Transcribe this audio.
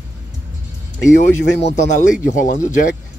E hoje vem montando a Lady Rolando Jack.